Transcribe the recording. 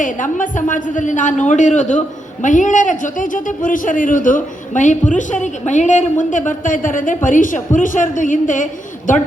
ನಮ್ಮ ಸಮಾಜದಲ್ಲಿ ನಾನು ನೋಡಿರೋದು ಮಹಿಳೆಯರ ಜೊತೆ ಜೊತೆ ಪುರುಷರಿರುವುದು. ಪುರುಷರಿಗೆ ಮಹಿಳೆಯರು ಮುಂದೆ ಬರ್ತಾ ಇದ್ದಾರೆ ಅಂದರೆ ಪುರುಷರದು ಹಿಂದೆ ದೊಡ್ಡ.